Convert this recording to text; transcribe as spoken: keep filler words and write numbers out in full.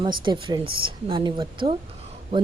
ನಮಸ್ತೆ ಫ್ರೆಂಡ್ಸ್, ನಾನಿವತ್ತು.